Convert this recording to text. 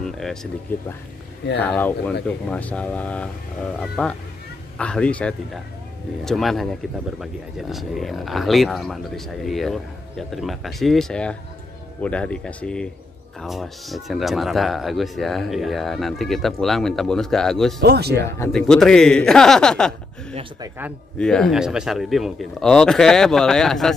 Sedikit lah. Ya, kalau untuk masalah apa ahli saya tidak. Cuman hanya kita berbagi aja di sini. Mungkin ahli pengalaman dari saya itu. Ya terima kasih, saya udah dikasih kaos Cendramata Agus ya. Iya. Nanti kita pulang minta bonus ke Agus. Oh siap. Anting Putri. Yang setekan. Iya. Yang sebesar ini mungkin. Oke, boleh asal.